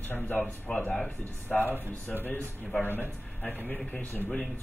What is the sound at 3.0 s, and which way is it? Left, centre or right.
Speech, left.